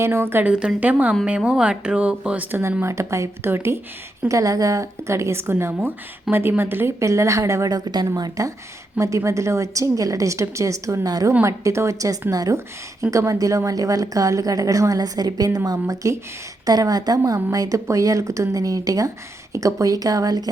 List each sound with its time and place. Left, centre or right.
0.0 s a woman's voice: right
0.4 s a woman's voice: centre
2.8 s a woman's voice: right
4.3 s a woman's voice: right
11.4 s a woman's voice: right
12.5 s speech: right